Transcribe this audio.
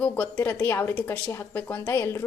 ಗೊತ್ತಿರುತ್ತೆ ಯಾವ ರೀತಿ ಕಶಿ ಹಾಕಬೇಕು ಅಂತ. ಎಲ್ಲರೂ.